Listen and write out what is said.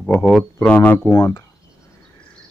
बहुत पुराना कुआं था।